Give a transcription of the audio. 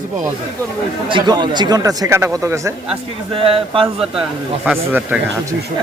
চিকনটা ছেঁকাটা কত গেছে? আজকে গেছে 5000 টাকা। 5000 টাকা। আচ্ছা।